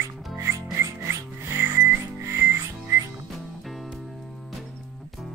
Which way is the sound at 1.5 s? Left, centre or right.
Right.